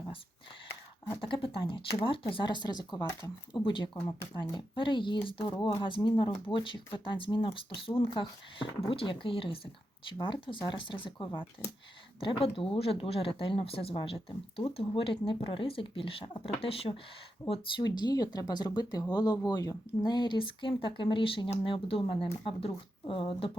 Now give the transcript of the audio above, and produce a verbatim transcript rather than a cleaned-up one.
Вас. Таке питання: чи варто зараз ризикувати у будь-якому питанні? Переїзд, дорога, зміна робочих питань, зміна в стосунках, будь-який ризик. Чи варто зараз ризикувати? Треба дуже-дуже ретельно все зважити. Тут говорять не про ризик більше, а про те, що оцю дію треба зробити головою, не різким таким рішенням необдуманим, а вдруг допомогти.